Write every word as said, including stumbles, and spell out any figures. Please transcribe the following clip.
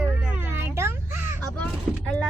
അപ്പം എല്ലാ.